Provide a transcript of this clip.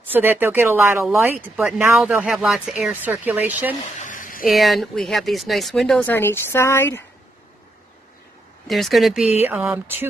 so that they'll get a lot of light, but now they'll have lots of air circulation. And we have these nice windows on each side. There's going to be two